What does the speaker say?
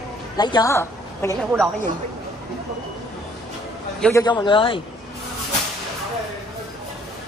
Lấy chưa? Mày nghĩ là mua đồ hay gì? Vô vô vô mọi người ơi.